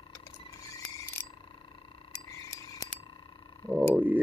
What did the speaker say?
Oh yeah.